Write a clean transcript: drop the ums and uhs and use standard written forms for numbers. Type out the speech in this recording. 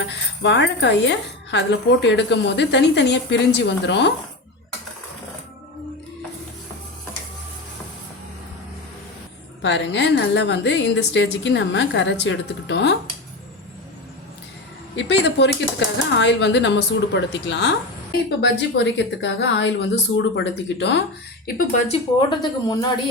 வாழைக்காயை அதில் போட்டு எடுக்கும் போது தனித்தனியாக பிரிஞ்சு வந்துடும். பாருங்கள், நல்லா வந்து இந்த ஸ்டேஜுக்கு நம்ம கரைச்சி எடுத்துக்கிட்டோம். இப்போ இதை பொரிக்கிறதுக்காக ஆயில் வந்து நம்ம சூடுபடுத்திக்கலாம். இப்போ பஜ்ஜி பொரிக்கிறதுக்காக ஆயில் வந்து சூடுபடுத்திக்கிட்டோம். இப்போ பஜ்ஜி போடுறதுக்கு முன்னாடி